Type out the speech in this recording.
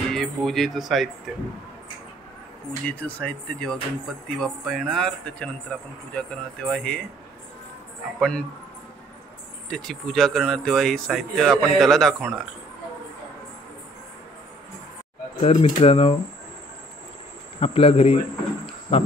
हे पूजेचं साहित्य, पूजेचं साहित्य जेव्हा गणपती बाप्पा येणार त्याच्यानंतर आपण पूजा करणार, तेव्हा हे आपण त्याची पूजा करणार, तेव्हा हे साहित्य आपण त्याला दाखवणार. तर मित्रांनो, आपल्या घरी.